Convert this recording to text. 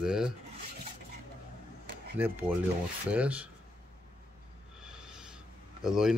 Είναι πολύ όμορφες. Εδώ είναι.